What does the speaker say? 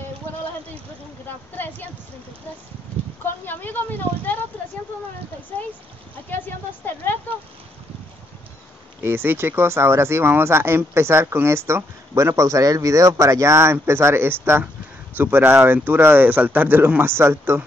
Bueno, la gente, yo creo que 333 con mi amigo Minoudero 396, aquí haciendo este reto. Y sí, chicos, ahora sí vamos a empezar con esto. Bueno, pausaré el video para ya empezar esta super aventura de saltar de lo más alto.